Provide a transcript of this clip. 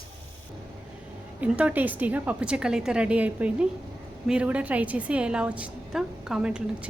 ఎంతో టేస్టీగా పప్పు చెక్కలు అయితే రెడీ అయిపోయింది. మీరు కూడా ట్రై చేసి ఎలా వచ్చిందో కామెంట్లో నాకు.